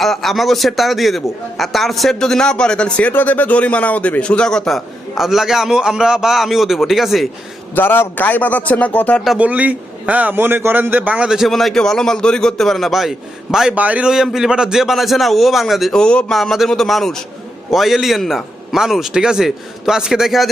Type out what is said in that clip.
আমাকে সেট তারা দিয়ে দেবো, আর তার সেট যদি না পারে তাহলে সেটও দেবে, জরিমানাও দেবে, সোজা কথা। আর লাগে আমরা বা আমিও দেবো, ঠিক আছে? যারা গায়ে বাঁধাচ্ছেন না কথাটা বললি, হ্যাঁ মনে করেন যে বাংলাদেশে মনে হয় কেউ ভালো মাল তৈরি করতে পারে না। ভাই ভাই বাইরের ওই এমপ্লিফায়ারটা যে বানাইছে না, ও বাংলাদেশ, ও আমাদের মতো মানুষ, ও এলিয়েন না, মানুষ, ঠিক আছে? তো আজকে দেখা।